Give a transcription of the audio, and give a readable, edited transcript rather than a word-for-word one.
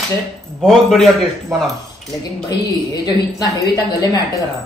बहुत बढ़िया टेस्ट बना। लेकिन भाई ये जो इतना हेवी था, गले में अटक रहा।